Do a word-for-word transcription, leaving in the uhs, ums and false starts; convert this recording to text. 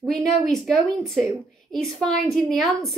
We know he's going to. He's finding the answer.